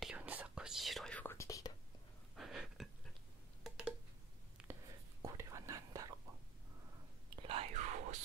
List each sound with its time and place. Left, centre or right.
0.0 s whispering: centre
2.3 s a sound: centre
4.6 s whispering: centre
7.3 s whispering: right